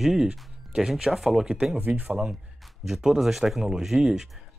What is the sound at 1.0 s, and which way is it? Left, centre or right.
Speech, centre.